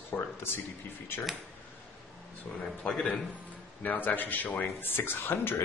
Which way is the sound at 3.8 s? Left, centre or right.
Left.